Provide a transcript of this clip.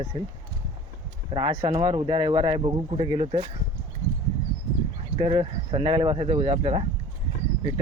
असेल. तर आज शनिवार, उद्या रविवार आहे. बघू कुठे गेलो तर. तर संध्याकाळी बसायचं उद्या आपल्याला.